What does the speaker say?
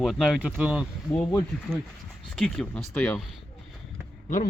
От, навіть от воно було вольтик, той скільки в нас стояв. Нормально.